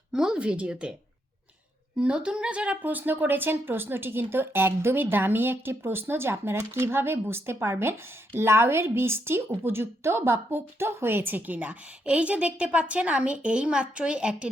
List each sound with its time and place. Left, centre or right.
0.1 s a woman's voice: centre
2.0 s a woman's voice: centre